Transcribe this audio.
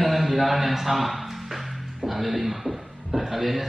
Dengan bilangan yang sama kali 5. Perkaliannya.